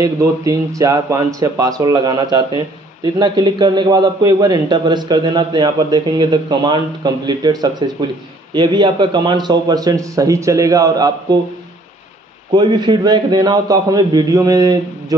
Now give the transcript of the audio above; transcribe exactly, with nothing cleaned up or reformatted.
एक दो तीन चार पाँच छः पासवर्ड लगाना चाहते हैं। तो इतना क्लिक करने के बाद आपको एक बार एंटर प्रेस कर देना। तो यहाँ पर देखेंगे तो command completed successfully, ये भी आपका कमांड सौ परसेंट सही चलेगा। और आपको कोई भी फीडबैक देना हो तो आप हमें वीडियो में जो।